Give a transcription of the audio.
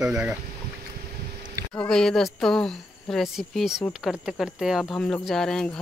हो जाएगा। हो गई है दोस्तों रेसिपी शूट करते करते। अब हम लोग जा रहे हैं घर।